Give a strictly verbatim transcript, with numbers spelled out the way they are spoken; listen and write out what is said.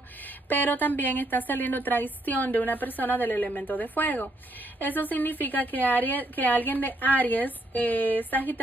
Pero también está saliendo traición de una persona del elemento de fuego. Eso significa que Aries, que alguien de Aries, eh, Sagitario,